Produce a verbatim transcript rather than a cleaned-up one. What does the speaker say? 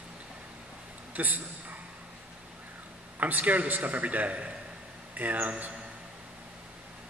This, I'm scared of this stuff every day, and.